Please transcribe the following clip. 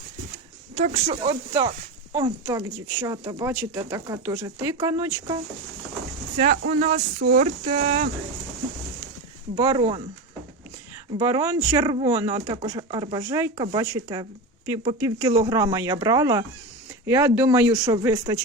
Так що отак, отак, дівчата, бачите, така теж тиканочка. Це у нас сорт Барон. Барон червона, також арбажейка, бачите, по пів кілограма я брала. Я думаю, що вистачить.